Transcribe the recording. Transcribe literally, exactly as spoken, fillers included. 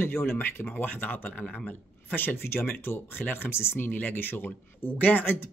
اليوم لما احكي مع واحد عاطل عن العمل، فشل في جامعته خلال خمس سنين يلاقي شغل، وقاعد.